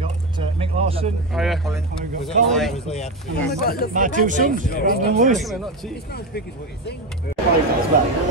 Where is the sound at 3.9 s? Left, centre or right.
Right.